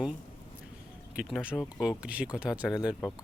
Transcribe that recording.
কীটনাশক ও কৃষি কথা চ্যানেলের পক্ষ।